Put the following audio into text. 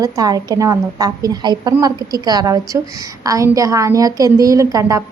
താഴേക്ക് തന്നെ വന്നു കേട്ടോ. പിന്നെ ഹൈപ്പർ മാർക്കറ്റിൽ കയറാൻ വെച്ചു. അതിന്റെ ഹാനിയൊക്കെ എന്തെങ്കിലും കണ്ട.